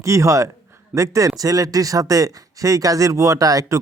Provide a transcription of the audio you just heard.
কি হয় দেখতেন, ছেলেটির সাথে সেই কাজের বুয়াটা একটু।